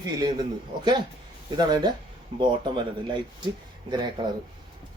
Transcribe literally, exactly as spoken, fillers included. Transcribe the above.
Feel ചെയ്യുന്നുണ്ട്. Okay, ഇതാണ് അതിന്റെ ബോട്ടം വരുന്നത്, light grey colour.